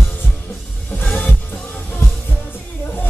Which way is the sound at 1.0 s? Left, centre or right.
Left.